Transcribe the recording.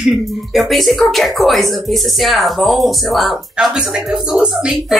Eu pensei em qualquer coisa. Eu pensei assim, ah, bom, sei lá. Ela pensou até que eu ia fazer o lançamento.